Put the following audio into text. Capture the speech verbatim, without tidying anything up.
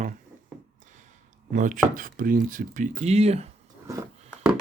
Значить, в принципі, і.